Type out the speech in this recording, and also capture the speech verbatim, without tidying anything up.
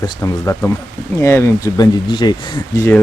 Też tam z datą. Nie wiem, czy będzie dzisiaj, dzisiaj.